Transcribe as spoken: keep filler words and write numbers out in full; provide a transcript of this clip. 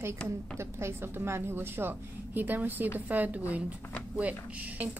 Taken the place of the man who was shot. He then received a third wound, which.